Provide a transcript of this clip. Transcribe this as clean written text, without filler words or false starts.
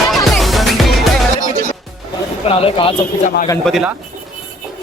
पण आलोय काळा चौकीच्या महागणपतीला.